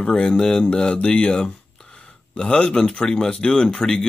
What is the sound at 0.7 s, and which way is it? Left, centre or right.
Speech, left.